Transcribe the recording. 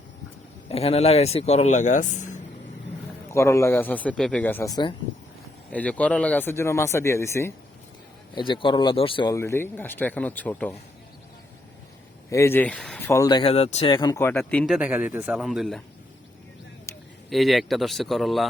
এখানে লাগাইছি করলা গাছ, করলা গাছ আছে, পেঁপে গাছ আছে। এই যে করলা গাছের জন্য মাচা দিয়ে দিছি। এই যে করলা ধরছে অলরেডি, গাছটা এখনো ছোট। এই যে ফল দেখা যাচ্ছে, এখন কয়টা, তিনটে দেখা যাইতেছে আলহামদুলিল্লাহ। এই যে একটা ধরছে করলা।